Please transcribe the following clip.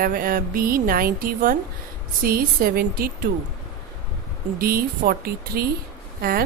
B 91, C 72, D 43 and